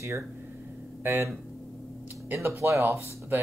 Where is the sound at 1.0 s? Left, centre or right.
Right.